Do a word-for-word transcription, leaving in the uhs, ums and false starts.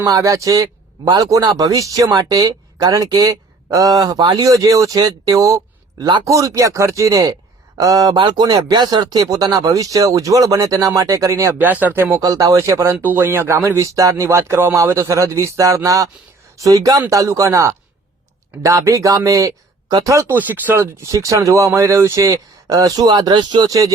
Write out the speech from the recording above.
આવ્યા છે બાળકોના ભવિષ્ય માટે, કારણ કે અ, વાલીઓ જેઓ છે તેઓ લાખો રૂપિયા ખર્ચીને અ, બાળકોને અભ્યાસ અર્થે, પોતાના ભવિષ્ય ઉજ્જવળ બને તેના માટે કરીને અભ્યાસ અર્થે મોકલતા હોય છે. પરંતુ અહીંયા ગ્રામીણ વિસ્તારની વાત કરવામાં આવે તો સરહદ વિસ્તારના સુઈગામ તાલુકાના ડાભી ગામે કથળતું શિક્ષણ શિક્ષણ જોવા મળી રહ્યું છે. અ, શું આ દ્રશ્યો છે?